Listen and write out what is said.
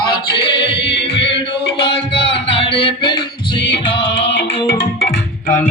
చేయి విడువక నడిపించినావు.